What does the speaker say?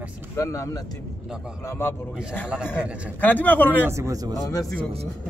Wula in na an bɛna te min. D'accord. O la an b'a baro kɛ. Inchallah, Ala ka kɛ ka ca. Kana dimi a kɔrɔ dɛ. Non, c'est bon, c'est bon. Ah, merci beaucoup.